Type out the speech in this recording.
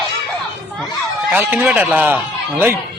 కాలు కింద పెట్టు అట్లా. లై.